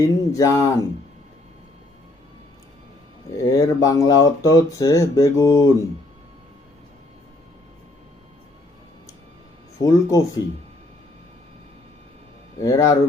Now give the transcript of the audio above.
জান এর বাংলা অর্থ হচ্ছে বেগুন। ফুলকপি এর।